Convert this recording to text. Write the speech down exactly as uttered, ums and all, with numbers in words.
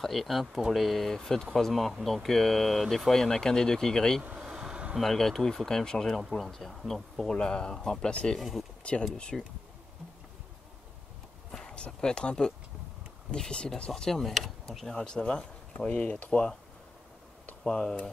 Et un pour les feux de croisement. Donc euh, des fois il n'y en a qu'un des deux qui grille. Malgré tout, il faut quand même changer l'ampoule entière. Donc pour la remplacer, vous tirez dessus. Ça peut être un peu difficile à sortir, mais en général ça va. Vous voyez, il y a trois, trois euh,